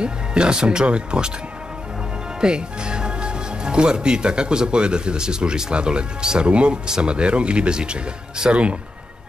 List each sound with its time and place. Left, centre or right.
0.0 s speech: right
2.4 s speech: right